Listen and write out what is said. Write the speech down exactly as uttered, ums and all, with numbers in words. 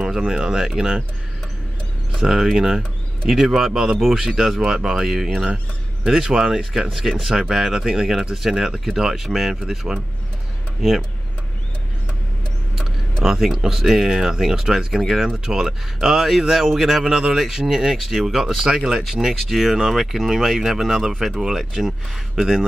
Or something like that, you know. So, you know, you do right by the bush, it does right by you, you know. But this one, it's getting, it's getting so bad, I think they're gonna have to send out the Kurdaitcha man for this one. Yep. I think, yeah, I think Australia's gonna go down the toilet. Uh, either that or we're gonna have another election next year. We've got the state election next year, and I reckon we may even have another federal election within the